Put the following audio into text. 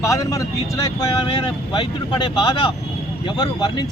బాధను మనం తీర్చలేకపోయామే అని వైద్యుడు పడే బాధ ఎవరు వర్ణించ.